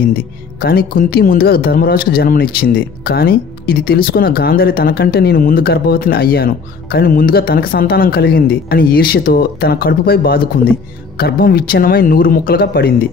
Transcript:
కానీ కుంతి ముందుగా ధర్మరాజుకు జన్మనిచ్చింది. కానీ ఇది తెలుసుకున్న గాంధారి తనకంటే నేను ముందు గర్భవతిని అయ్యాను, కానీ ముందుగా తనకు సంతానం కలిగింది అని ఈర్ష్యతో తన కడుపుపై బాదుకుంది. గర్భం విచ్ఛిన్నమై 100 ముక్కలుగా పడింది.